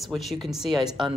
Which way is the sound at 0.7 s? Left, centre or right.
Centre.